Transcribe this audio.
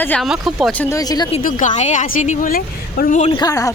জামা খুব পছন্দ হয়েছিল, কিন্তু গায়ে আসেনি বলে ওর মন খারাপ।